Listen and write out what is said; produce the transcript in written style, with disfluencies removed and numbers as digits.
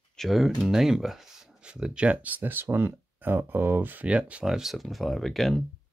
Joe Namath for the Jets. This one out of, yeah, 575 again.